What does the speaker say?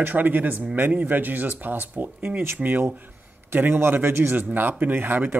I try to get as many veggies as possible in each meal. Getting a lot of veggies has not been a habit that